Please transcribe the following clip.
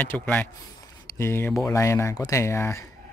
Trục này thì bộ này là có thể.